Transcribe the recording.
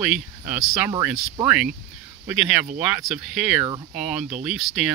Summer and spring, we can have lots of hair on the leaf stem.